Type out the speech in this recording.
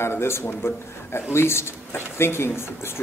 Out of this one, but at least thinking.